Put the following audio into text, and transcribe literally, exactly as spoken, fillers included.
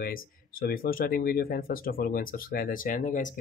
Guys, so before starting video friends, first of all go and subscribe the channel guys.